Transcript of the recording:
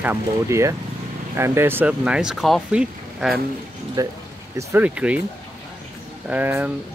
Cambodia, and they serve nice coffee, and it's very green. And